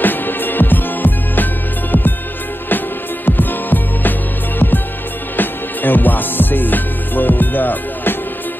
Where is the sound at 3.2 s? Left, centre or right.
Left.